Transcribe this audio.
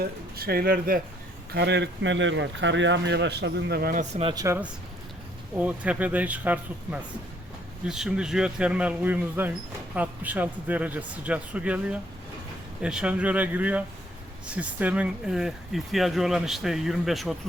Şeylerde kar eritmeler var. Kar yağmaya başladığında vanasını açarız. O tepede hiç kar tutmaz. Biz şimdi jeotermal kuyumuzdan 66 derece sıcak su geliyor. Eşanjöre giriyor. Sistemin ihtiyacı olan işte 25-30